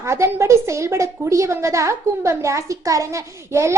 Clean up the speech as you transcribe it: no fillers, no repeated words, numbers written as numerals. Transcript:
அதன்படி செயல்படக்கூடியவங்க தான் கும்பம் ராசிக்காரங்க.